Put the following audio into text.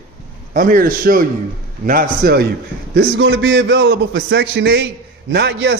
I'm here to show you, not sell you. This is going to be available for Section 8, not yes.